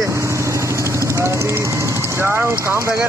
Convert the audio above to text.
और अभी जा रहा हूँ काम वगैरह।